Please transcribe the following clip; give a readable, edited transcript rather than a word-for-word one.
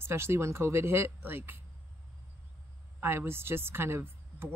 Especially when COVID hit, like I was just kind of bored.